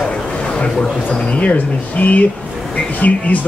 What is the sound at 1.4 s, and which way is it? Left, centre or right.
Speech, left.